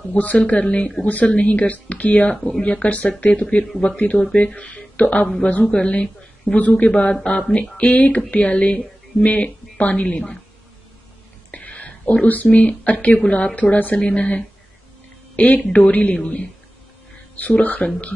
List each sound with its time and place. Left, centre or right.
0.1 s speech: left
4.7 s a sound: left
5.4 s a woman's voice: left
11.5 s speech: left
13.6 s speech: left
13.9 s speech: left
17.4 s speech: left